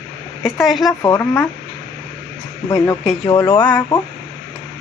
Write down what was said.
Esta es la forma, bueno, que yo lo hago.